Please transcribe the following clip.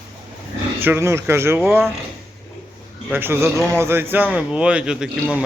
Чорнушка жива. Так що за двома зайцями бувають отакі моменти.